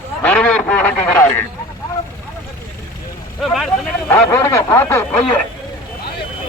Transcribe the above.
வரவேற்பு வழங்குகிறார்கள். போடுங்க, பார்த்து பைய.